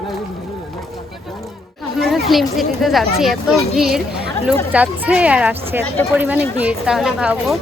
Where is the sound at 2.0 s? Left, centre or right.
Centre.